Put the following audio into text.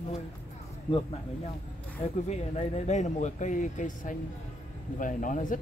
Nuôi ngược lại với nhau. Đây quý vị, đây là một cái cây cây xanh và nó là rất.